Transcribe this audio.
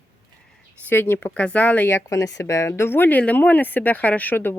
Сьогодні показали, як вони себе. Доволі лимони себе хорошо доволі.